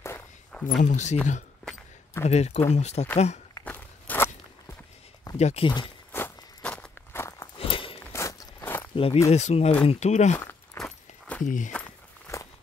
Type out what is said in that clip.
Y vamos a ir a ver cómo está acá, ya que la vida es una aventura y